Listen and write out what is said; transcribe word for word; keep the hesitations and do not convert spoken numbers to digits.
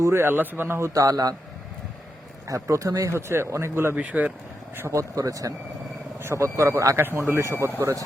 তুরে আল্লাহ সুবহানাহু তাআলা হ্যাঁ, প্রথমেই হচ্ছে অনেকগুলা বিষয়ের শপথ করেছেন। শপথ করার পর আকাশমণ্ডলীর শপথ করেছেন।